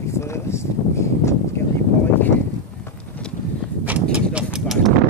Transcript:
First, get on your bike, kick it off the back.